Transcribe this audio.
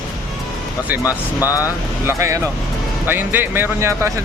Kasi mas malaki ano. Ay hindi, meron yata siya.